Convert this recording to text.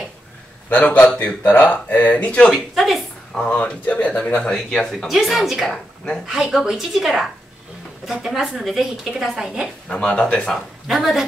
7日って言ったら、日曜日。そうです。ああ、日曜日やったら皆さん行きやすいかもしれない。 13時から。ね。はい、午後1時から歌ってますので、ぜひ来てくださいね。生伊達さん。生伊達。